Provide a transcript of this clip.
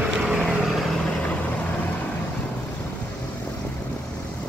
(no speech)